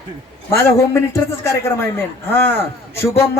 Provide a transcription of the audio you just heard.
माझा होम मिनिस्टरचाच कार्यक्रम आहे मेन. हा, शुभम.